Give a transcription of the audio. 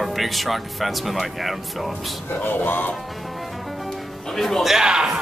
A big, strong defenseman like Adam Phillips. Oh, wow. Yeah!